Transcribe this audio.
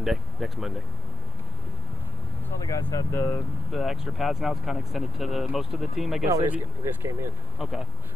Next Monday. Saw the guys had the extra pads now. It's kind of extended to the most of the team, I guess. No, it just came in. Okay.